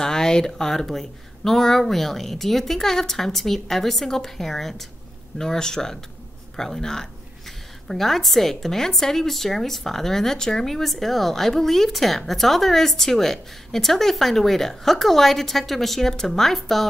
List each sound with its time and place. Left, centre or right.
0.0 s speech: centre